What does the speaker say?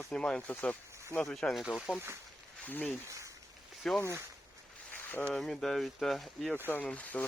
Знімаємо це все на звичайний телефон. Мій Xiaomi Mi 9T і Оксанин телефон.